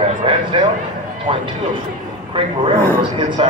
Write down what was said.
Ransdell, 22 of Craig Morrell goes inside.